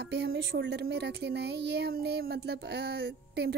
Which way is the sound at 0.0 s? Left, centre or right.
Right.